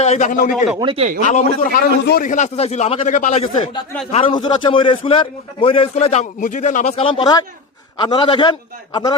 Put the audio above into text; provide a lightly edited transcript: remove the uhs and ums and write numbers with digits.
এই দেখেন না উনি কে? আলম হুজুর, হারুন হুজুর এখানে আসতে চাইছিল, আমাকে দেখে পালাই গেছে। হারুন হুজুর হচ্ছে ময়ূর স্কুলে মসজিদে নামাজ কালাম পড়ায়। আপনারা দেখেন, আপনারা।